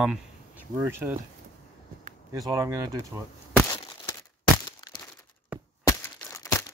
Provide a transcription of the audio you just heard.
It's rooted. Here's what I'm going to do to it.